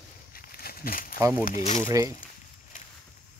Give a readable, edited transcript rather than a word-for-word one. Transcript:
Có bùn đi bùn rễ.